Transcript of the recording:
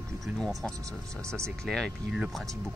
que nous en France, ça c'est clair, et puis ils le pratiquent beaucoup.